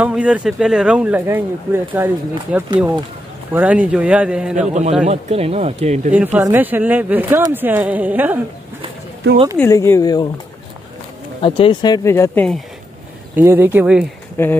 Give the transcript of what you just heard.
हम इधर से पहले राउंड लगाएंगे पूरे कॉलेज में कि अपनी वो पुरानी जो यादें हैं ना, तो मालूमात करें ना कि इंफॉर्मेशन ले, काम से आए हैं यार, तुम अपनी लगे हुए हो। अच्छा इस साइड पे जाते हैं, ये देखिए भाई।